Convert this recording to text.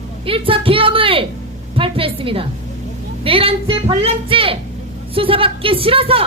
1차 계엄을 발표했습니다. 내란죄 반란죄 수사받기 싫어서.